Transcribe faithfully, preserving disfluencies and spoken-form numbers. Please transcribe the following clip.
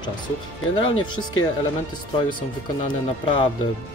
Czasu. Generalnie wszystkie elementy stroju są wykonane naprawdę.